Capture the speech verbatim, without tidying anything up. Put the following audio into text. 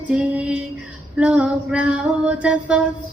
จี โลกเราจะสด